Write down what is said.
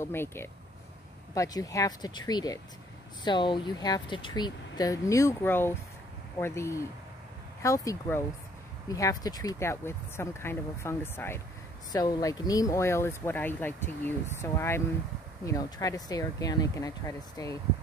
Make it, but you have to treat it. So you have to treat the new growth or the healthy growth. You have to treat that with some kind of a fungicide. So like neem oil is what I like to use. So I'm, you know, try to stay organic and I try to stay